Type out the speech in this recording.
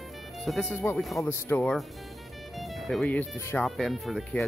So this is what we call the store that we use to shop in for the kids.